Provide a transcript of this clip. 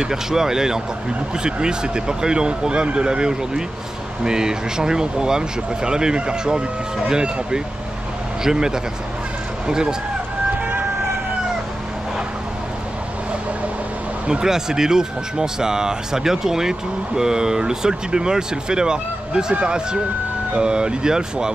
Perchoirs, et là il a encore plu beaucoup cette nuit, c'était pas prévu dans mon programme de laver aujourd'hui, mais je vais changer mon programme, je préfère laver mes perchoirs vu qu'ils sont bien détrempés, je vais me mettre à faire ça. Donc c'est pour ça. Donc là c'est des lots, franchement ça a bien tourné et tout. Le seul petit bémol, c'est le fait d'avoir deux séparations. L'idéal, faudra